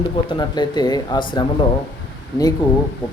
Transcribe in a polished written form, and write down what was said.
ఉండిపోతున్నట్లయితే ఆ శ్రమలో నీకు.